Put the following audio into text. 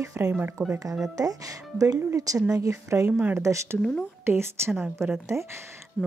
Fry ಮಾಡ್ಕೋಬೇಕಾಗತ್ತೆ. ಬೆಳ್ಳುಳ್ಳಿ ಚೆನ್ನಾಗಿ ಫ್ರೈ ಮಾಡಿದಷ್ಟು ಟೇಸ್ಟ್ ಚೆನ್ನಾಗಿ ಬರುತ್ತೆ.